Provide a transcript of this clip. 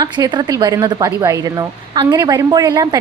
ക്ഷേത്രത്തിൽ വരുന്നത് പതിവായിരുന്നു. അങ്ങനെ വരുമ്പോഴെല്ലാം.